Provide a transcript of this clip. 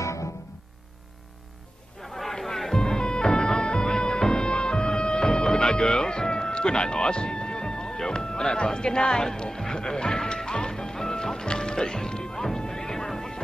Well, good night, girls. Good night, Hoss. Joe. Good night, Bob. Good night. Hey.